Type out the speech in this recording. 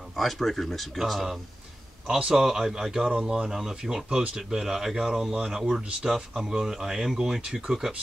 Icebreakers make some good stuff. Also, I got online. I don't know if you want to post it, but I got online. I ordered the stuff. I am going to cook up.